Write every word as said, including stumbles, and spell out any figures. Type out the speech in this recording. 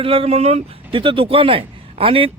म्हणून तिथं दुकान आहे आणि.